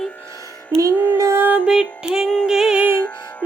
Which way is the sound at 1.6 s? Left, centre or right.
Right.